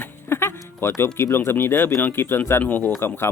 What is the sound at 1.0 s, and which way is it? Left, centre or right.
Speech, left.